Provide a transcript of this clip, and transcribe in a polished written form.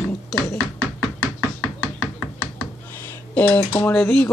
Ustedes. Como le digo,